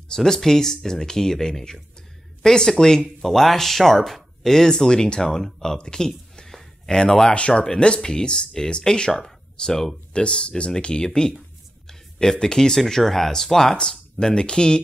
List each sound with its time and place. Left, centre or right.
0.1 s speech: centre
3.3 s speech: centre
7.3 s speech: left; by 9.9 s centre
10.1 s speech: left
14.2 s speech: left